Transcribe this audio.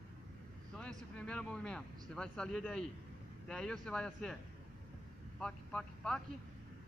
Então esse primeiro movimento, você vai sair daí. Daí você vai ser pac, pac, pac.